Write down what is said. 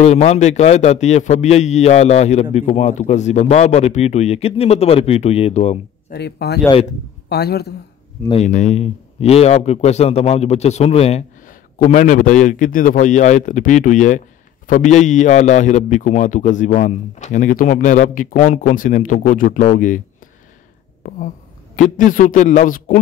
रहमान में एक आयत आती है फ़बिय्यि आलाहि रब्बिकुमा तुकज़्ज़िबान, बार बार रिपीट हुई है। कितनी मरतबा रिपीट हुई है ये दुआ? सर ये पाँच आयत। पांच मरतबा। नहीं, ये आपके क्वेश्चन तमाम जो बच्चे सुन रहे हैं कमेंट में बताइए कितनी दफ़ा ये आयत रिपीट हुई है। फ़बिय्यि आलाहि रब्बिकुमा तुकज़्ज़िबान, यानी कि तुम अपने रब की कौन कौन सी नेमतों को झुटलाओगे। कितनी सूरत लफ्ज़ कुल।